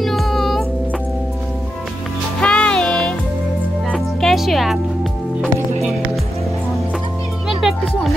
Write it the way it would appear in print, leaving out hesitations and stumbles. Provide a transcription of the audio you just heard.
हाय, कैसे हो आप? मेरी प्रैक्टिस।